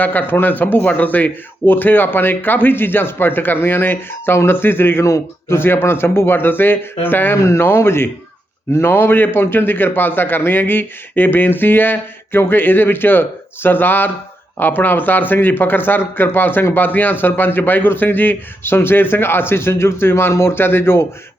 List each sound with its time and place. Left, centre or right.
0.0 s a man's voice: left